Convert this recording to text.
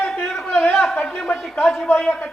ತಿಳಿದುಕೊಳ್ಳಲಿಲ್ಲ ಕಡ್ಲಿಮಟ್ಟಿ ಕಾಶಿಬಾಯಿಯ.